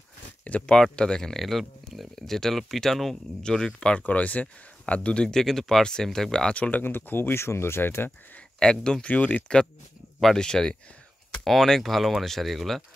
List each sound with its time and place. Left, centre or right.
0.4 s speech: left
4.0 s speech: left
6.5 s speech: left
6.8 s speech: left
8.5 s speech: centre
9.1 s speech: left
10.2 s speech: centre